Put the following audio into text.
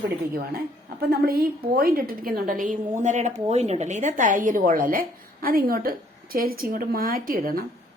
പിടിപ്പിക്കുവാണ്. അപ്പം നമ്മൾ ഈ പോയിന്റ് ഇട്ടിരിക്കുന്നുണ്ടല്ലോ, ഈ 3.5യുടെ പോയിന്റ് ഉണ്ടല്ലോ, ഇതാ തയ്യൽ കൊള്ളല്ലേ, അതിങ്ങോട്ട് ചേരിച്ചിങ്ങോട്ട് മാറ്റിയിടണം.